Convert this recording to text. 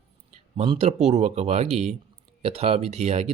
ಮಂತ್ರಪೂರ್ವಕವಾಗಿ ಯಥಾವಿಧಿಯಾಗಿ.